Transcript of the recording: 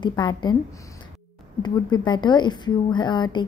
the pattern. It would be better if you take